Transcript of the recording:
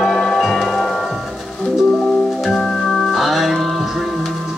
I'm dreaming.